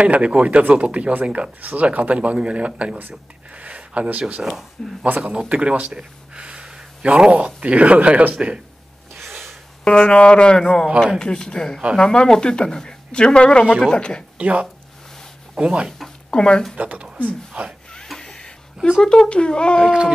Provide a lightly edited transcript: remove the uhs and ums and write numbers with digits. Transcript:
イナでこういった図を取ってきませんかって、そしたら簡単に番組になりますよって話をしたら、まさか乗ってくれまして、やろうっていう話をして。東大の RI の研究室で何枚持って行ったんだっけ？10枚ぐらい持ってったっけ？いや、5枚。 5枚だったと思います。はい。行く時は。行く時。